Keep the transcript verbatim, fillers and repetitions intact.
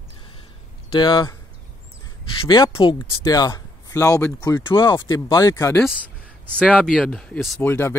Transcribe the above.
Der Schwerpunkt der Pflaumenkultur auf dem Balkan ist. Serbien ist wohl der